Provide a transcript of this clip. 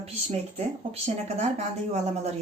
Pişmekte. O pişene kadar ben de yuvalamaları